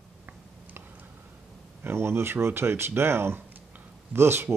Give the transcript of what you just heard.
And when this rotates down, this will